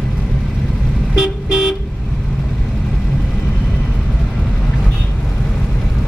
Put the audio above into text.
(no speech)